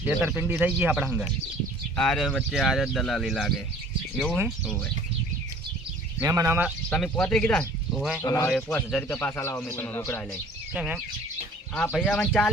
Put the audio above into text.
છેતરપિંડી થઈ ગઈ આપણા હંગાત. આરે વચ્ચે આરે જ દલાલી લાગે. એવું હે? ઓવે. મહેમાન, આમાં તમે પોતરી કીધા ને? ઓવે. તો લાવો એ 5,000 રૂપિયા પાછા લાવો, મેં તમને રોકડા લઈ. કેમ એમ? આ ભૈયા મને ચાલ.